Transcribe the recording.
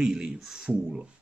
Really full.